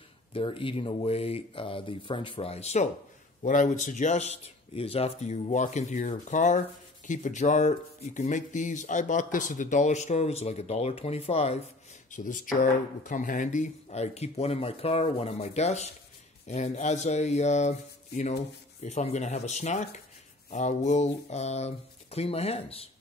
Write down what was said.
They're eating away the French fries. So what I would suggest is after you walk into your car, keep a jar. You can make these. I bought this at the dollar store. It was like $1.25. So this jar will come handy. I keep one in my car, one on my desk. And as I, you know, if I'm going to have a snack, I will clean my hands.